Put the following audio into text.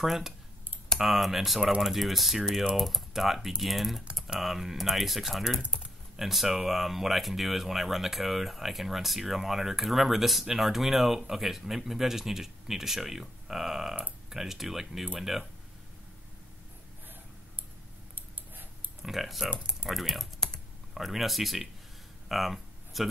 Print. And so what I want to do is serial.begin 9600. And so what I can do is when I run the code, I can run serial monitor. Because remember this in Arduino, okay, maybe I just need to show you. Can I just do like new window? Okay, so Arduino CC. So